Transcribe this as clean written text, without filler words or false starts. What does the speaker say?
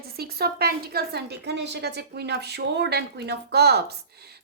Six of Pentacles and এখানে এসে গেছে Queen of Sword and Queen of Cups.